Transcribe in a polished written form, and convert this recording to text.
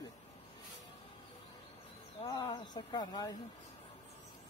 Ah, sacanagem.